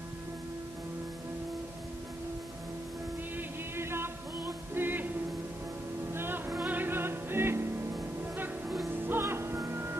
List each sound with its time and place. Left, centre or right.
3.3 s music: right
6.1 s music: right
8.9 s music: right